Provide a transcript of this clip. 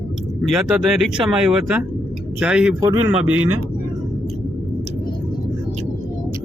ગયા હતા ત્યાં રિક્ષામાં આવ્યા હતા, જાય ફોર વ્હીલમાં બેસીને.